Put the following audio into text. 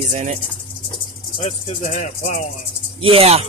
In it. That's because they had a plow on it. Yeah.